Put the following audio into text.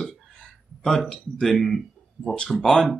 But then what's combined